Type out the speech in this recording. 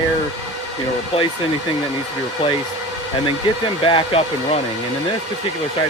You know, replace anything that needs to be replaced, and then get them back up and running. And in this particular site